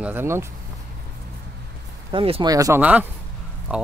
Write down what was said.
Na zewnątrz. Tam jest moja żona. O.